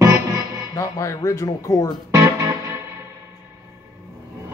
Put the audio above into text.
Not my original chord.